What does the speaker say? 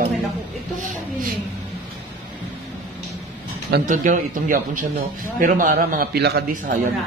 Ito man lang din eh. Antod ka, itong gyapon siya, no? Pero maara, mga pila ka dis, hayag.